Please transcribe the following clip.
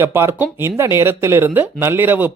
பார்க்கும் இந்த நேரத்திலிருந்து நள்ளிரவு.